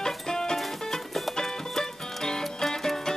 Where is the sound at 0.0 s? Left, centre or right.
Left.